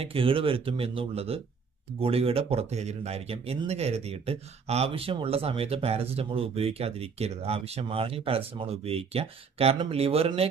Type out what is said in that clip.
കേടുവരുത്തും എന്നുള്ളത് ഗുളികയുടെ പുറത്ത് എഴുതിയിട്ടുണ്ടായിരിക്കാം എന്ന് കരുതിയിട്ട് ആവശ്യമുള്ള സമയത്ത് പാരസെറ്റമോൾ ഉപയോഗിക്കാതിരിക്കരുത്. ആവശ്യമാണെങ്കിൽ പാരസെറ്റമോൾ ഉപയോഗിക്കുക. കാരണം ലിവറിനെ